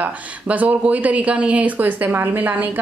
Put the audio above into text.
बस और कोई तरीका नहीं है इसको इस्तेमाल में लाने का।